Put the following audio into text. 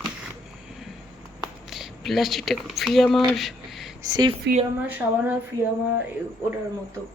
প্লাস্টিকটা খুব ফিয়ামার, সেই ফিয়ামার সাবান আর ফিয়ামা ওটার মতো।